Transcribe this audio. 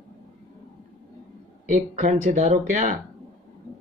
એક ખંડ છે ધારો કે આ.